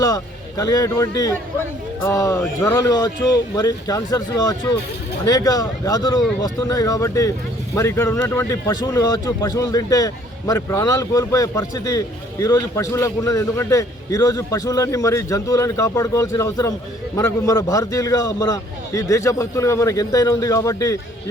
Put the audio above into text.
కలిగేటువంటి జ్వరాలు కావచ్చు, మరి క్యాన్సర్స్ కావచ్చు, అనేక వ్యాధులు వస్తున్నాయి. కాబట్టి మరి ఇక్కడ ఉన్నటువంటి పశువులు కావచ్చు, పశువులు తింటే మరి ప్రాణాలు కోల్పోయే పరిస్థితి ఈరోజు పశువులకు ఉన్నది. ఎందుకంటే ఈరోజు పశువులని మరి జంతువులను కాపాడుకోవాల్సిన అవసరం మనకు, మన భారతీయులుగా, మన ఈ దేశభక్తులుగా మనకు ఎంతైనా ఉంది. కాబట్టి.